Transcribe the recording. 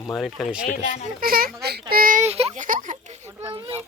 మారింటికాడ ఇడిచిపెట్టేస్తాం.